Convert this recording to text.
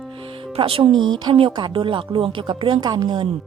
เพราะช่วงนี้ท่านมีโอกาสโดนหลอกลวงเกี่ยวกับเรื่องการเงิน